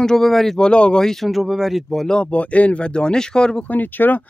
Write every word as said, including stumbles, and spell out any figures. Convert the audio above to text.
رو ببرید بالا، آگاهیتون رو ببرید بالا، با علم و دانش کار بکنید. چرا؟